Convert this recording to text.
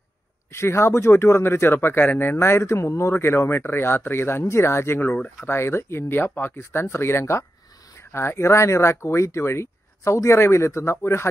ഷിഹാബ് ചോറ്റൂർ എന്നൊരു ചെറുപ്പക്കാരൻ 8300 കിലോമീറ്റർ യാത്ര ചെയ്ത് 5 രാജ്യങ്ങളിലൂടെ, അതായത് India, Pakistan, Sri Lanka, Iran, Iraq, Kuwait വഴി സൗദി അറേബ്യയിലെത്തുന്ന ഒരു